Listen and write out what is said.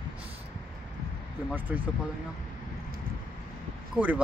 Ty masz coś do palenia? Kurwa.